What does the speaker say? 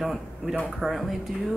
We don't currently do.